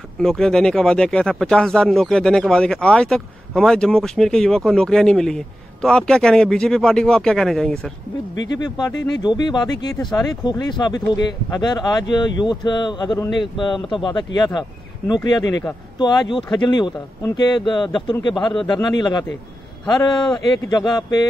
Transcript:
नौकरियां देने का वादा किया था, 50,000 नौकरियां देने का वादा किया, आज तक हमारे जम्मू कश्मीर के युवा को नौकरियां नहीं मिली है। तो आप क्या कहना है बीजेपी पार्टी को, आप क्या कहना चाहेंगे sir? BJP party ने जो भी वादे किए थे सारे खोखले ही साबित हो गए। अगर आज यूथ, अगर उनने मतलब वादा किया था नौकरियां देने का, तो आज यूथ खज्जल नहीं होता, उनके दफ्तरों के बाहर धरना नहीं लगाते। हर एक जगह पे।